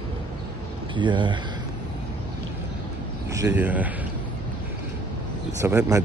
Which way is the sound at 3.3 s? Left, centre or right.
Centre.